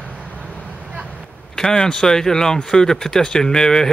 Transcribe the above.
Carry on straight along through the pedestrian area.